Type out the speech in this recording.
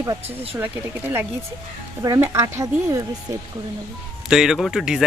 পাচ্ছ যে শোলা কেটে কেটে লাগিয়েছি। এবার আমি আঠা দিয়ে এভাবে সেট করে নেব। তো এরকম একটু ডিজাইন।